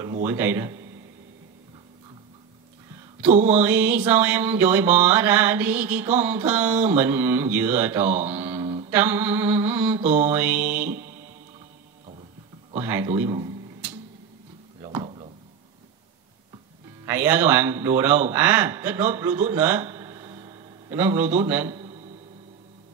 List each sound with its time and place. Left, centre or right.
0.2 s mantra: centre
3.4 s a sound: centre
8.6 s mantra: right
8.9 s mantra: centre
12.7 s a sound: centre
17.0 s speech: centre